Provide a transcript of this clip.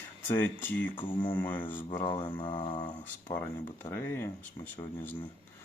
Це ті, кому ми збирали на спарені батареї. Ось ми сьогодні з